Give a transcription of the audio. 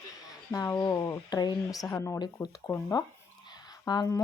ನಾವು ಟ್ರೈನ್ ಸಹ ನೋಡಿ ಕೂತ್ಕೊಂಡು.